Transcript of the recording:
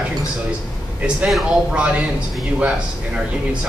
Facilities. It's then all brought into the U.S. in our Union